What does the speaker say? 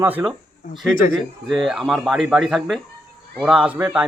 ছিল সেইটুকুই যে আমার বাড়ি বাড়ি থাকবে, ওরা আসবে টাইম।